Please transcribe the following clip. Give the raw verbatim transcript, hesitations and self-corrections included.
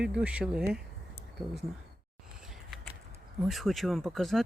Дощ, але хто знає. Ось хочу вам показати.